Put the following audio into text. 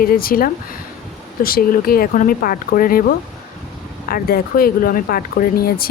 কেটেছিলাম, তো সেগুলোকে এখন আমি পাট করে নেব। আর দেখো এগুলো আমি পাট করে নিয়েছি।